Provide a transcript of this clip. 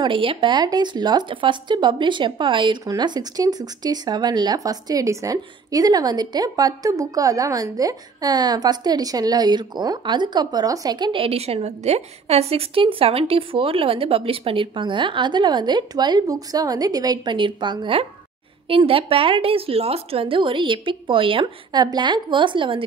உடைய Paradise last first publish எப்போ ஆயிருக்கும்னா 1667இல் first edition. இதில் வந்துட்டு 10 புக்காக தான் வந்து ஃபஸ்ட் எடிஷனில் இருக்கும். அதுக்கப்புறம் செகண்ட் எடிஷன் வந்து 1674இல் வந்து பப்ளிஷ் பண்ணியிருப்பாங்க. அதில் வந்து 12 புக்ஸாக வந்து டிவைட் பண்ணியிருப்பாங்க. இந்த பேரடைஸ் லாஸ்ட் வந்து ஒரு Epic poem. Blank வேர்ஸில் வந்து.